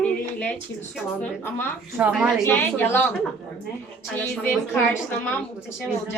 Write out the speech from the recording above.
Biriyle çelişiyorsun ama Şu an var ya, yalan. Çeyizim, karşılamam muhteşem olacak.